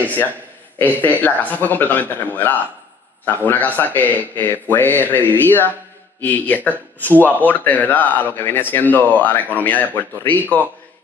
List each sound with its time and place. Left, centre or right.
1.0 s a man's voice: left